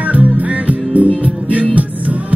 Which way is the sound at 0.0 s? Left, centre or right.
Right.